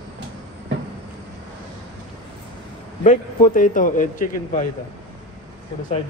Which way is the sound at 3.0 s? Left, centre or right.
Left.